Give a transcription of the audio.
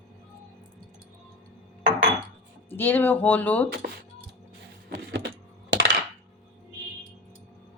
দিয়ে দেবো হলুদ।